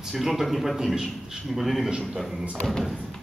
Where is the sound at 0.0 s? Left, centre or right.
Centre.